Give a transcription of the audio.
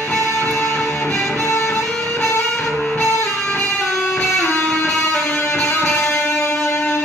(no speech)